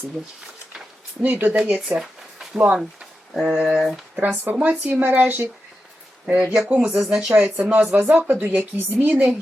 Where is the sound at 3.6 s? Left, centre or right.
Centre.